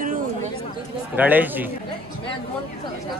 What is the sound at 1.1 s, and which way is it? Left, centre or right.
Speech, centre.